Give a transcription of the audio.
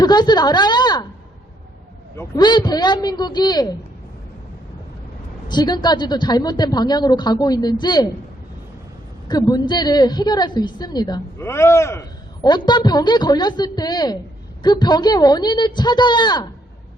그것을 알아야 왜 대한민국이 지금까지도 잘못된 방향으로 가고 있는지 그 문제를 해결할 수 있습니다. 어떤 병에 걸렸을 때 그 병의 원인을 찾아야